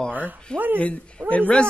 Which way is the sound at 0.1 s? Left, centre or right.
Right.